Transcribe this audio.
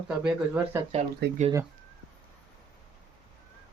તો ભેગો જ વરસાદ ચાલુ થઈ ગયો છે.